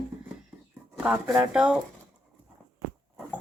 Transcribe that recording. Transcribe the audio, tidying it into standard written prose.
কাঁকড়াটাও।